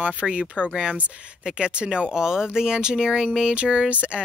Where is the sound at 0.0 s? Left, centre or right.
Right.